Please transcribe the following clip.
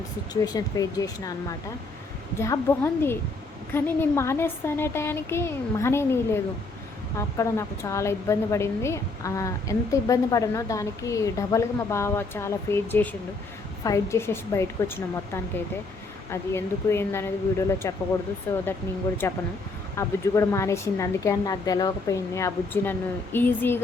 Situation face చేసిన అనమాట. Job బాగుంది కానీ నేను మానేస్తానే టయానికి మానేయలేదు. అక్కడ నాకు చాలా ఇబ్బంది పడింది. ఎంత ఇబ్బంది పడనో దానికి డబల్గా మా బావ చాలా ఫేస్ చేసిండు. ఫైట్ చేసేసి బయటకు వచ్చిన మొత్తానికైతే. అది ఎందుకు ఏందనేది వీడియోలో చెప్పకూడదు, సో that నేను కూడా చెప్పను. ఆ బుజ్జి కూడా మానేసింది, అందుకే అని నాకు తెలియకపోయింది. ఆ బుజ్జి నన్ను ఈజీగా.